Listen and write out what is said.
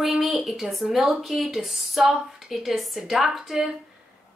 Creamy, it is milky, it is soft, it is seductive.